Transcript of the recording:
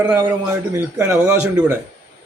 ഭരണഘടനാപരമായിട്ട് നിൽക്കാൻ അവകാശമുണ്ട് ഇവിടെ.